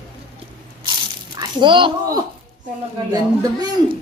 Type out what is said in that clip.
Go! Ganda, Bing.